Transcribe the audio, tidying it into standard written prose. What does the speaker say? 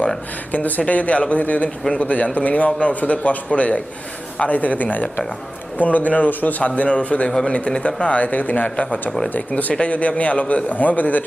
করেন। কিন্তু সেটাই যদি অ্যালোপ্যাথিতে যদি ট্রিটমেন্ট করতে যান, তো মিনিমাম আপনার ওষুধের কস্ট পড়ে যায় 2,500 থেকে 3,000 টাকা। 15 দিনের ওষুধ, 7 দিনের ওষুধ, এইভাবে নিতে নিতে আপনার 2,500 থেকে 3,000 টাকা খরচা পড়ে যায়। কিন্তু সেটাই যদি আপনি হোমিওপ্যাথিতে